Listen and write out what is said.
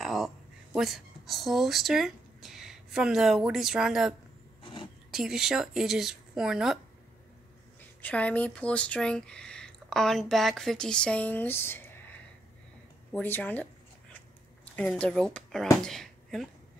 With holster from the Woody's Roundup TV show, ages 4 and up. Try me, pull string on back, 50 sayings, Woody's Roundup. And then the rope around him.